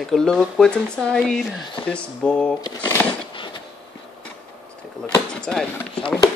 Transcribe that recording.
Take a look what's inside this box. Let's take a look what's inside, shall we?